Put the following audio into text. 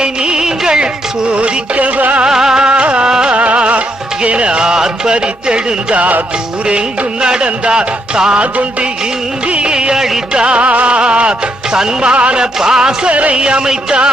நீங்கள் சோதிக்கவா என ஆர்ப்பரித்தெழுந்தார். ஊரெங்கும் நடந்தார். தார் கொண்டு இந்தியை அழித்தார். தன்மான பாசறை அமைத்தார்.